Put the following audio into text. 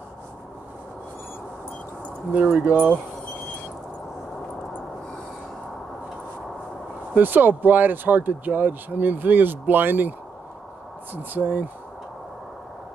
And there we go. It's so bright, it's hard to judge. I mean, the thing is blinding. It's insane.